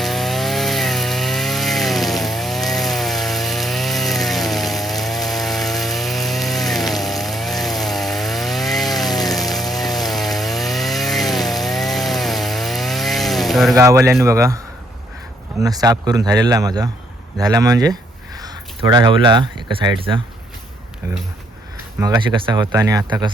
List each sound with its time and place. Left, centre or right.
0.0 s wood: centre
9.0 s chainsaw: centre
13.7 s speech: centre
15.6 s speech: centre
18.3 s a sound: centre
19.7 s speech: centre
22.0 s speech: centre